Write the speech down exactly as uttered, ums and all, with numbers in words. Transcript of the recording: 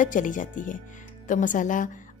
तक चली जाती है। तो मसाला।